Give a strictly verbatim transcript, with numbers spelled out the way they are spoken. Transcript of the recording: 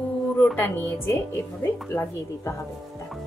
পুরোটা নিয়ে যে এভাবে লাগিয়ে দিতে হবে। দেখো।